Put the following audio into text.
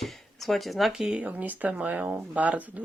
Słuchajcie, znaki ogniste mają bardzo